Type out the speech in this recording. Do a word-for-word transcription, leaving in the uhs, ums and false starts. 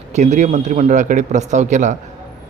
केंद्रीय मंत्रिमंडळाकडे प्रस्ताव केला.